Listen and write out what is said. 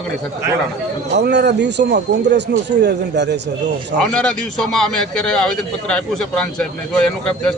માંગણી સાથે જોડાણા. આવનારા દિવસોમાં કોંગ્રેસનું શું એજન્ડા રહેશે? જો આવનારા દિવસોમાં અમે અત્યારે આવેદનપત્ર આપ્યું છે પ્રાંત સાહેબને, જો એનું કંઈ 10